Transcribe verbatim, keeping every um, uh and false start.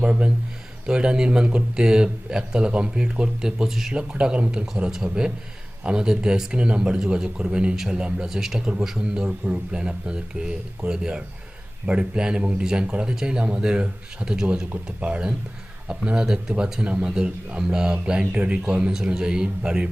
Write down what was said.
পারবেন। তো এটা নির্মাণ করতে, একতলা কমপ্লিট করতে পঁচিশ লক্ষ টাকার মতন খরচ হবে। আমাদের দেওয়া স্ক্রিনের নাম্বারে যোগাযোগ করবেন, ইনশাল্লাহ আমরা চেষ্টা করব সুন্দর ফ্লোর প্ল্যান আপনাদেরকে করে দেওয়ার। বাড়ির প্ল্যান এবং ডিজাইন করাতে চাইলে আমাদের সাথে যোগাযোগ করতে পারেন। আপনারা দেখতে পাচ্ছেন আমাদের আমরা ক্লায়েন্টের রিকোয়ারমেন্টস অনুযায়ী বাড়ির।